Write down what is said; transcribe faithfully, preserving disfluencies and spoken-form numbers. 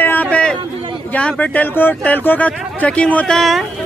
यहाँ पे यहाँ पे टेलको टेलको का चेकिंग होता है।